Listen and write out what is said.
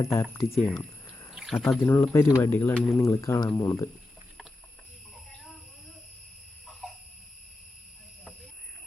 Adapt ചെയ്യണം. അപ്പോൾ അതിനുള്ള പരിപാടികളാണ് ഇനി നിങ്ങൾ കാണാൻ പോണത്.